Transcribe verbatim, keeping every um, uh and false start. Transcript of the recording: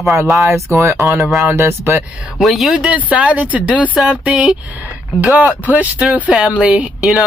Our lives going on around us, but when you decided to do something, go push through, family. You know.